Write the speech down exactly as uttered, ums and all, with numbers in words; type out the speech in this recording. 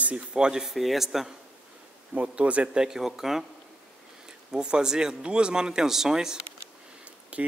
Esse Ford Fiesta motor Zetec Rocam. Vou fazer duas manutenções que